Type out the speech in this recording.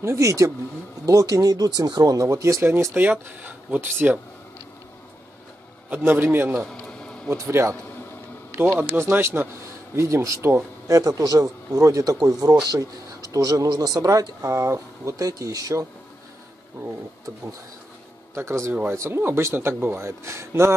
Ну, видите, блоки не идут синхронно. Вот если они стоят, вот все одновременно, вот в ряд, то однозначно видим, что этот уже вроде такой вросший, что уже нужно собрать, а вот эти еще так развиваются. Ну, обычно так бывает. На